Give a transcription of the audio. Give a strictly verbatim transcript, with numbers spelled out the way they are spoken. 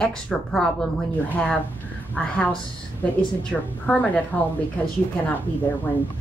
Extra problem when you have a house that isn't your permanent home because you cannot be there when.